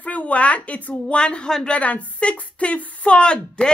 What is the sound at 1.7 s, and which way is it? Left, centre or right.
Speech, left.